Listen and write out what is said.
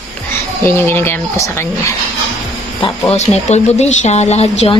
Yan yung ginagamit ko sa kanya. Tapos, may pulbo din siya. Lahat yun.